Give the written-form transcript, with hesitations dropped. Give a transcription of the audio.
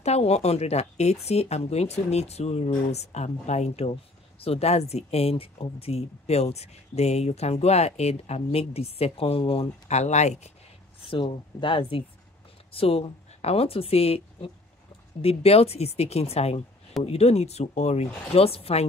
After 180, I'm going to need 2 rows and bind off. So that's the end of the belt. Then you can go ahead and make the second one alike. So that's it. So I want to say the belt is taking time. You don't need to hurry. Just find